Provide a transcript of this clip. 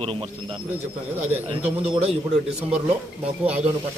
Rumours. ఇప్పుడే చెప్పాను కదా, అదే ఇంతకుముందు కూడా ఇప్పుడు డిసెంబర్లో మాకు ఆదోని పట్టణ.